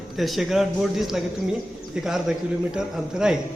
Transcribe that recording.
त्या शेकराट बोर्ड दिसला की तुम्ही एक अर्धा किलोमीटर अंतर आहे.